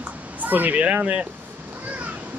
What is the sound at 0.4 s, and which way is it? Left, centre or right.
Speech, right.